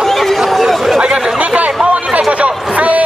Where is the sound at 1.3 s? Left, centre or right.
Right.